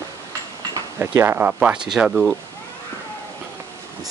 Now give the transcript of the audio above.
Aqui a parte já do...